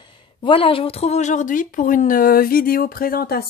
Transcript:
Voilà, je vous retrouve aujourd'hui pour une vidéo présentation.